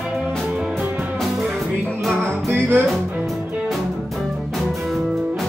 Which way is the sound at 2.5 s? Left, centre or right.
Right.